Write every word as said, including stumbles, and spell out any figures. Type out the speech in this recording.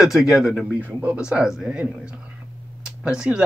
Together than beefing. But besides that, anyways. But it seems like.